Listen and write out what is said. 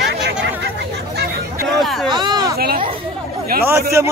Last.